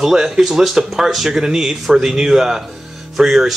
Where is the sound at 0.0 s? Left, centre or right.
Centre.